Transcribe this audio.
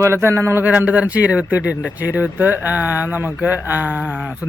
അതുപോലെ തന്നെ നമുക്ക് രണ്ട് തരം ചീരവിത്ത് കിട്ടിയിട്ടുണ്ട്. ചീരവിത്ത് നമുക്ക്.